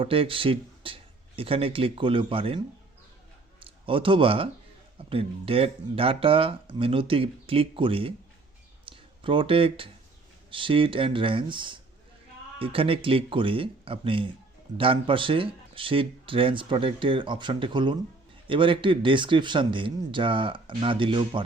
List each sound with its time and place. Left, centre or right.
0.0 s speech: right
3.6 s speech: right
8.8 s a sound: right
10.5 s speech: right